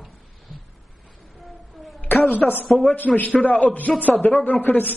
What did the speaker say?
Każda społeczność, która odrzuca drogę Chrystusa,